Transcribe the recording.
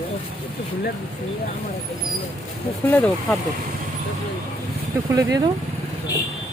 খুলে দেবো, খাবে। একটু খুলে দিয়ে দাও।